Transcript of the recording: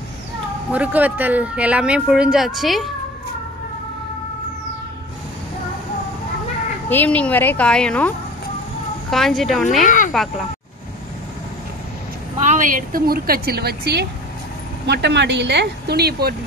முறுக்கு வத்தல் எல்லாமே புழிஞ்சாச்சு. ஈவினிங் வரை காயணும். காஞ்சிட்டோடனே பார்க்கலாம். மாவை எடுத்து முறுக்கச்சில் வச்சு மொட்டை மாடியில் துணியை போட்டு.